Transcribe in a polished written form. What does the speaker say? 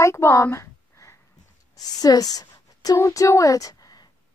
Bomb. Sis, don't do it.